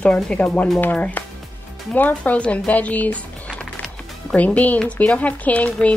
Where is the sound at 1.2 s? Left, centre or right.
Left.